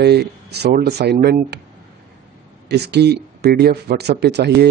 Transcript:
Solved assignment, इसकी PDF WhatsApp पे चाहिए।